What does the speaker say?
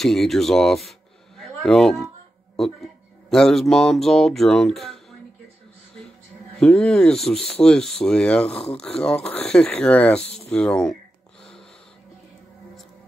Teenagers off. You know, Heather's mom's all drunk. You get some sleep, I'll kick your ass if you don't.